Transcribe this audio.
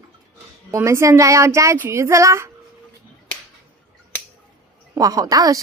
我们现在要摘橘子啦！哇，好大的声！